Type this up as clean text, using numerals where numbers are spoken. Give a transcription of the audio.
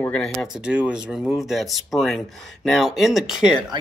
We're going to have to do is remove that spring. Now, in the kit, I